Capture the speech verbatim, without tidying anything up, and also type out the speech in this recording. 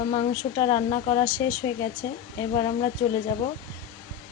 মাংসটা রান্না করা শেষ হয়ে গেছে, এবার আমরা চলে যাব।